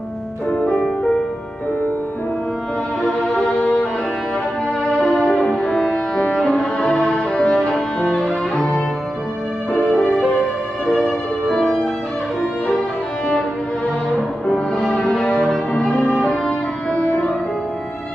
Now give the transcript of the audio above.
(no speech)